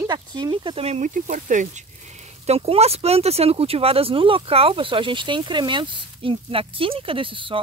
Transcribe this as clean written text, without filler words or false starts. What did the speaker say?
Da química também é muito importante. Então, com as plantas sendo cultivadas no local, pessoal, a gente tem incrementos na química desse solo.